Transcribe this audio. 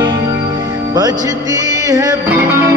बजती है।